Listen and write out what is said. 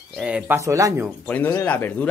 Paso el año poniéndole la verdura.